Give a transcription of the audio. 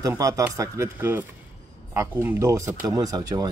Întâmplat asta, cred că acum 2 săptămâni sau ceva.